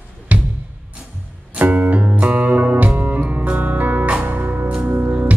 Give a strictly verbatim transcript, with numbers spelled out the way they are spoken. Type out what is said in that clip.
(no speech)